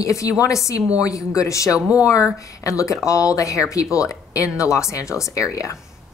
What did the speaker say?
If you want to see more, you can go to Show More and look at all the hair people in the Los Angeles area.